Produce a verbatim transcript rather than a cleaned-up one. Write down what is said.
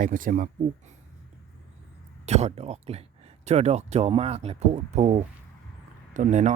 ก็จะมาปลูก จอดอกเลยจอดอกจอมากเลยโพดโพ ต้นน้อยๆ